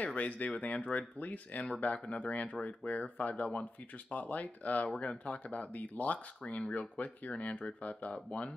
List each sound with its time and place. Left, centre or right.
0.0 s speech: left
4.8 s speech: centre